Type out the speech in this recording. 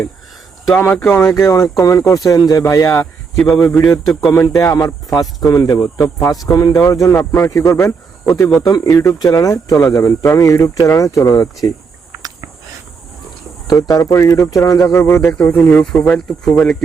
তো আমাকে অনেকে অনেক কমেন্ট করছেন যে ভাইয়া, কিভাবে ভিডিওতে কমেন্টে আমার ফার্স্ট কমেন্ট দেবো। তো ফার্স্ট কমেন্ট দেওয়ার জন্য আপনারা কি করবেন, অতি প্রথম ইউটিউব চ্যানেলে চলে যাবেন। তো আমি ইউটিউব চ্যানেলে চলে যাচ্ছি। তো তারপর ইউটিউব চ্যানেলে যাওয়ার পরে দেখতে পাচ্ছেন নিউ প্রোফাইল। তো প্রোফাইলে।